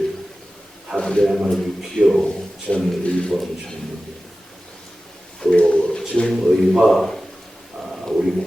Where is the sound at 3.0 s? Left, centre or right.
Left.